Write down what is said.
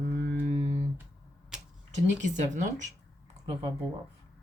Czynniki z zewnątrz, królowa buław.